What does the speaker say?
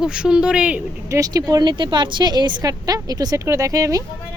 খুব সুন্দর এই ড্রেসটি পরে নিতে পারছে। এই স্কার্টটা একটু সেট করে দেখাই আমি।